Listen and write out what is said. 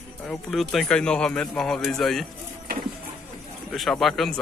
Aí eu pulei o tanque aí novamente, mais uma vez aí. Deixar bacana.